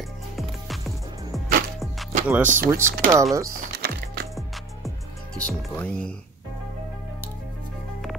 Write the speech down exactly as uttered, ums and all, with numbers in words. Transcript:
Let's switch colors. Get some green.